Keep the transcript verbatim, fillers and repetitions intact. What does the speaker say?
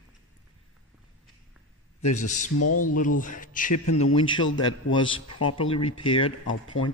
There's a small little chip in the windshield that was properly repaired. I'll point.